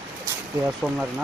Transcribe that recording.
Veya sonlarına.